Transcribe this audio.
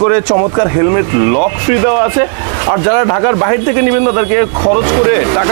করে চমৎকার helmet lock free দেওয়া আছে। আর যারা ঢাকার বাইরে থেকে নেবেন তাদেরকে খরচ করে টাকা।